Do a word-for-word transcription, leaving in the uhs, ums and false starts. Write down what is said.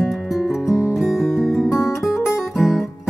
(no speech)